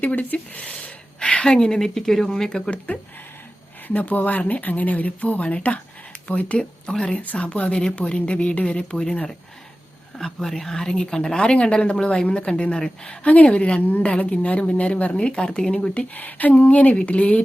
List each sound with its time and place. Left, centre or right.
0.0 s speech: left
0.6 s gasp: left
1.5 s a woman's voice: centre
2.6 s speech: left
5.4 s speech: left
6.6 s speech: left
7.1 s a woman's voice: left
10.2 s a woman's voice: centre; by 15.4 s left
15.4 s a woman's voice: centre
15.7 s speech: left
16.1 s speech: left
16.6 s speech: left